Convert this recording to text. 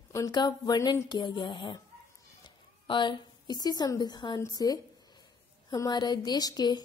उनका वर्णन किया गया है। और इसी संविधान से हमारे देश के।